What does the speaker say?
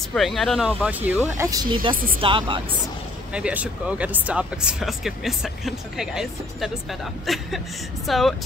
Spring, I don't know about you. Actually, there's a Starbucks. Maybe I should go get a Starbucks first. Give me a second. Okay guys, that is better. So